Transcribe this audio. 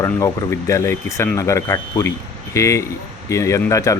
वरणगावकर विद्यालय, किसननगर, घाटपुरी हे यंदाच्या.